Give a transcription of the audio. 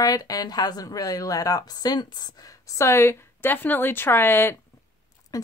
And hasn't really let up since. So definitely try it.